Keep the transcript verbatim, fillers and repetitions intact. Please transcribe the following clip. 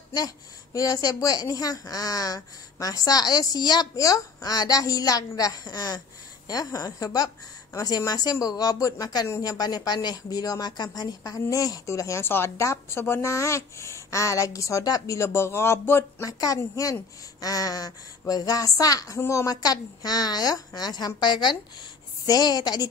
Neh, bila saya buat ni ha. Ha, masak ya siap ya. Ha, dah hilang dah. Ha. Ya, ha, sebab masing-masing berebut makan yang panas-panas. Bila makan panas-panas itulah yang sedap sebenar. Ha, lagi sedap bila berebut makan kan. Ha, berasak semua makan. Ha, ya. Ha, sampai kan saya tak di.